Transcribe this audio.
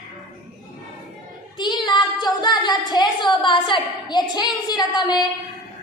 3,14,662 ये 6 इंची रकम है।